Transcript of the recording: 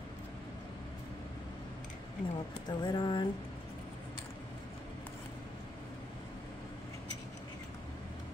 And then we'll put the lid on.